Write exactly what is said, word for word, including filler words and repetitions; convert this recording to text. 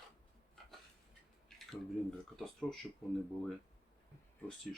Harbinger катастроф, щоб вони були простіші.